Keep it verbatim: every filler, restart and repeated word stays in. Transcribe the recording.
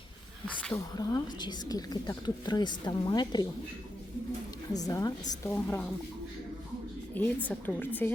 сто грам, чи скільки так, тут триста метрів за сто грам. І це Турція.